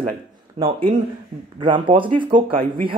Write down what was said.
Now in gram-positive cocci, we